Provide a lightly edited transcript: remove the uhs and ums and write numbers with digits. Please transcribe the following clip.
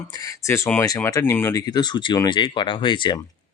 সে সময়সীমাটা নিম্নলিখিত সূচি অনুযায়ী করা হয়েছে।